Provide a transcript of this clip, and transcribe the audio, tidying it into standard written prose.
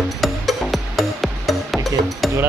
देखिए जोड़ा।